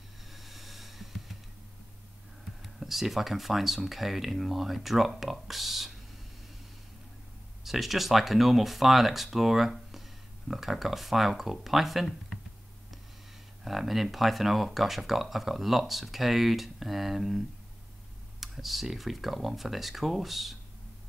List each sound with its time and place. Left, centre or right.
0.3 s a sound: centre
2.6 s speech: centre
7.6 s speech: centre
13.7 s speech: centre
18.4 s speech: centre